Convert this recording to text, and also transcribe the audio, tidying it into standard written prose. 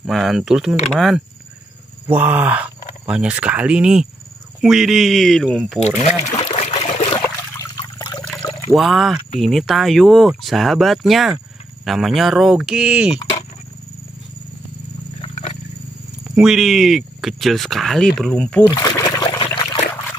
Mantul teman-teman. Wah, banyak sekali nih. Widih, lumpurnya. Wah, ini Tayo, sahabatnya. Namanya Rogi. Widih, kecil sekali berlumpur.